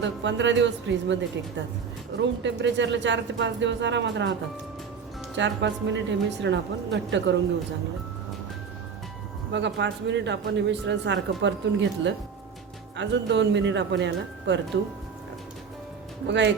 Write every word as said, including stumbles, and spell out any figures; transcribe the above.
पंधरा दिवस फ्रीजमध्ये टिकतात. रूम टेम्परेचरला चार ते पाच दिवस आरामात राहतात. चार पाच मिनिट हे मिश्रण आपण घट्ट करून घेऊ चांगलं. बघा, पाच मिनिट आपण हे मिश्रण सारखं परतून घेतलं. अजून दोन मिनिट आपण याला परतू. बघा, एक.